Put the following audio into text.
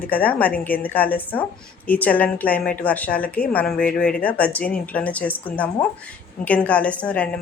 కదా, మరి ఇంకెందుకు ఆలస్యం? ఈ చల్లని క్లైమేట్ వర్షాలకి మనం వేడివేడిగా బజ్జీని ఇంట్లోనే చేసుకుందాము. ఇంకెందుకు ఆలస్యం, రండి.